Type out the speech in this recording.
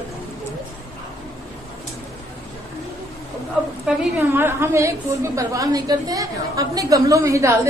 अब कभी भी हम एक फूल भी बर्बाद नहीं करते हैं, अपने गमलों में ही डाल।